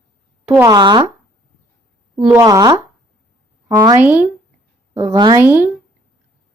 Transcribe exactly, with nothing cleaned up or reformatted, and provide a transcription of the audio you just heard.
Twa, Lwa, Ain, Ghain.